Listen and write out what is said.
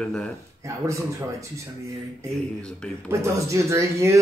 Than that. Yeah, I would have said he's probably 278, 80. He's a big boy. But those dudes are huge.